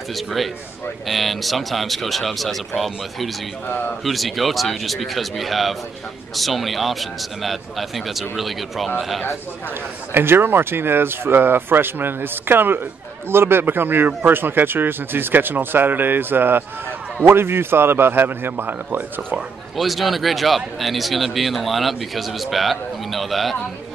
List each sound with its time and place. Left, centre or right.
0.1 s speech: centre
10.1 s speech: right
19.8 s speech: centre